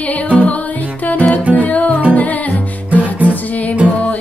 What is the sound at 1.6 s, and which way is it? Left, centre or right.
Music, left.